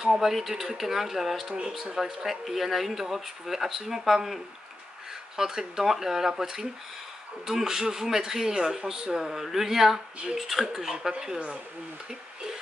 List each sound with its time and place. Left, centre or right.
0.0 s speech: centre